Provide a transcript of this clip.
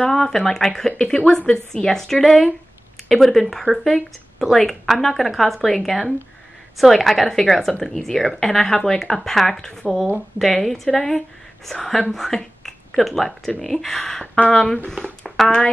Off, and like I could, if it was this yesterday, it would have been perfect, but like I'm not gonna cosplay again, so like I gotta figure out something easier, and I have like a packed full day today, so I'm like, good luck to me. I